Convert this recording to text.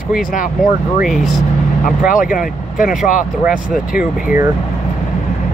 Squeezing out more grease. I'm probably going to finish off the rest of the tube here.